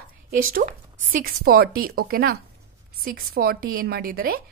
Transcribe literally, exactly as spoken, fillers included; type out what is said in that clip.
ಎಷ್ಟು? Six forty, ಓಕೆನಾ? Six forty ಏನು ಮಾಡಿದ್ದಾರೆ?